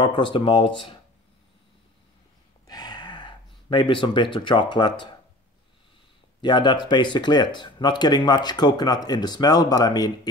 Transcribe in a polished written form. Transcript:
Dark roasted malts. Maybe some bitter chocolate. Yeah, that's basically it. Not getting much coconut in the smell, but I mean,